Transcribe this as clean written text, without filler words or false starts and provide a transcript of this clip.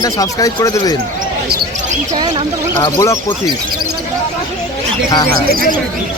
Subscribe করে দেবেন। Blog পথিক। হ্যাঁ হ্যাঁ।